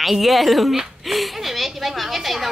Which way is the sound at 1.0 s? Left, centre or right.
Centre.